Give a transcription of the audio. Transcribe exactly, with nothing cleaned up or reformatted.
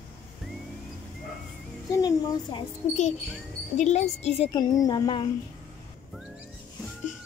Son hermosas porque yo las hice con mi mamá.